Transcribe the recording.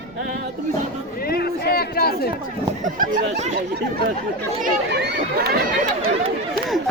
হ্যাঁ, তুমি যাও তো। একটা আছে। এবার।